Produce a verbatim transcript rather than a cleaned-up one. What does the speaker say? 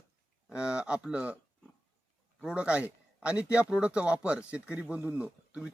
अं, आपलं प्रोडक्ट आहे आणि त्या प्रोडक्टचा वापर शेतकरी बंधूंनो तुम्ही.